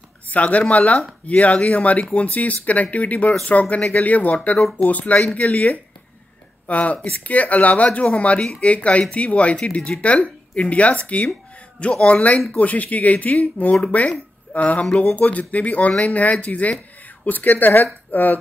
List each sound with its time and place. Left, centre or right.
0.3 s speech: left